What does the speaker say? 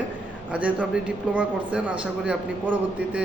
আর যেহেতু আপনি ডিপ্লোমা করছেন, আশা করি আপনি পরবর্তীতে।